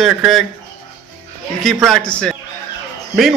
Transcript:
There, Craig. You keep practicing. Meanwhile,